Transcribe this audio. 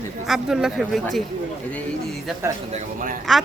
Abdullah fabric, জি। এই যে এই রিজার্ভ কালেকশন দেখাবো মানে।